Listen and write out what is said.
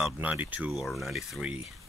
About 92 or 93.